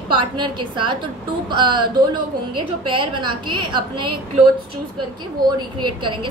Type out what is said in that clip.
Partner के साथ। तो दो लोग होंगे जो पेयर बना के अपने क्लोथ्स चूज करके वो रिक्रिएट करेंगे।